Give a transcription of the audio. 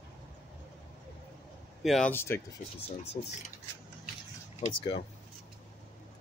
Yeah, I'll just take the 50 cents. Let's go.